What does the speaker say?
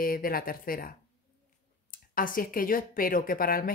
la tercera. Así es que yo espero que para el mes